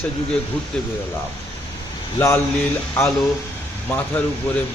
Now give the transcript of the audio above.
যুগে ঘুরতে বেরোলাম। লাল নীল আলো মাথার উপরে।